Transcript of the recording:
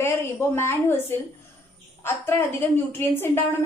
ചെയ്യുമ്പോൾ മാനുവേഴ്സിൽ അത്രയധികം ന്യൂട്രിയൻസ് ഉണ്ടാവണം.